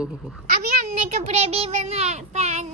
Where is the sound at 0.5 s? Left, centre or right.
Right.